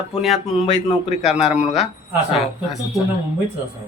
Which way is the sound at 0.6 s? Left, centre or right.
Left.